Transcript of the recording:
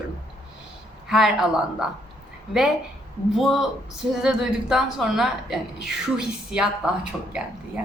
Her alanda. Ve bu sözü de duyduktan sonra yani şu hissiyat daha çok geldi. Yani.